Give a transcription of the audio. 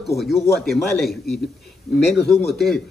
Yo Guatemala y menos un hotel.